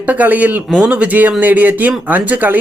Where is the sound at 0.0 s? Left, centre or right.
Right.